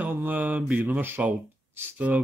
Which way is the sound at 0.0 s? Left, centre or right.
Right.